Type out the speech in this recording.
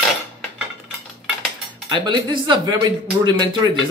I believe this is a very rudimentary.